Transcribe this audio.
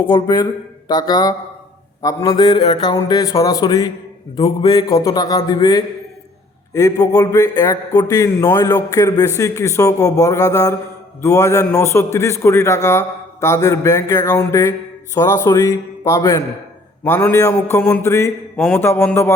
প্রকল্পের টাকা আপনাদের অ্যাকাউন্টে সরাসরি ঢুকবে, কত টাকা দিবে। এই প্রকল্পে 1 কোটি 9 লক্ষের বেশি কৃষক ও বর্গাদার 2930 কোটি টাকা তাদের ব্যাংক অ্যাকাউন্টে সরাসরি পাবেন। মাননীয় মুখ্যমন্ত্রী মমতা বন্দ্যোপাধ্যায়।